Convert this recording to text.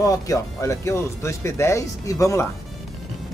Bom, aqui ó, olha aqui os dois P10 e vamos lá.